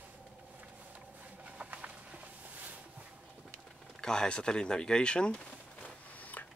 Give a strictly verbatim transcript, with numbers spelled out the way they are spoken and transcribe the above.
Car has satellite navigation.